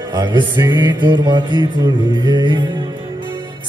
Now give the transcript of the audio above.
Am găsit urma chipului ei.